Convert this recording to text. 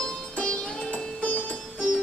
(no speech)